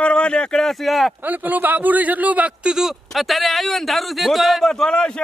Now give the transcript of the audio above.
કરવા નીકળ્યા છે. અને પેલું બાબુરું કેટલું બાગતું હતું, અત્યારે આવ્યું અંધારું છે તો. બધાના.